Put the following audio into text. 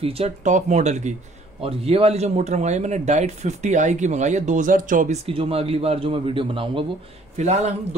Feature top model की। और ये वाली जो मोटर मंगाई है मैंने डाइट 50i की मंगाई है 2024 की, जो मैं अगली बार जो मैं वीडियो बनाऊंगा वो। फिलहाल हम